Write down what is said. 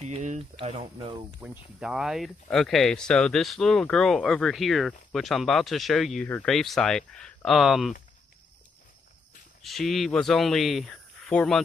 She is. I don't know when she died. Okay, so this little girl over here, which I'm about to show you her gravesite, she was only 4 months.